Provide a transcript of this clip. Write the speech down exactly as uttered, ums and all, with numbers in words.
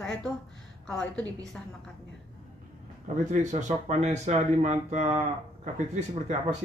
Saya tuh kalau itu dipisah makannya. Kak Fitri, sosok Vanessa di mata Kak Fitri seperti apa sih?